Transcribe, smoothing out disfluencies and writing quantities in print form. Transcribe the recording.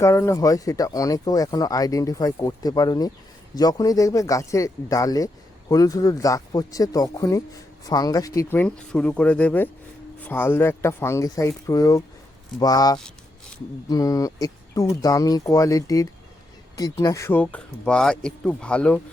কারণে হয় সেটা অনেকেও এখনও আইডেন্টিফাই করতে পারোনি। যখনই দেখবে গাছের ডালে হলুদ হলুদ দাগ পড়ছে, তখনই ফাঙ্গাস ট্রিটমেন্ট শুরু করে দেবে। ভালো একটা ফাঙ্গিসাইড প্রয়োগ বা একটু দামি কোয়ালিটির কীটনাশক বা একটু ভালো।